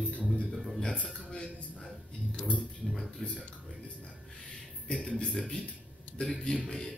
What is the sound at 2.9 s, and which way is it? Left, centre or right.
Speech, centre.